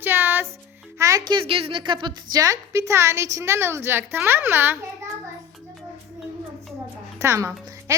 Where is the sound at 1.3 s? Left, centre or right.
Right.